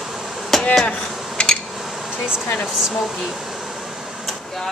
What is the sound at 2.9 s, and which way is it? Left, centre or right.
Air conditioning, centre.